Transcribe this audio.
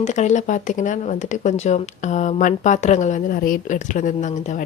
இந்த கடையில் பார்த்தீங்கன்னா வந்துட்டு கொஞ்சம் மண் பாத்திரங்கள் வந்து நிறைய எடுத்துகிட்டு வந்திருந்தாங்க இந்த வாட்டி.